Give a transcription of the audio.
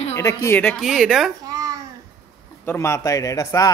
এটা কি? এটা কি? এটা তোর মাথা, এটা এটা।